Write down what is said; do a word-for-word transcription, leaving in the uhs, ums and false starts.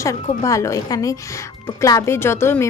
আর খুব ভালো। এখানে ক্লাবে যত।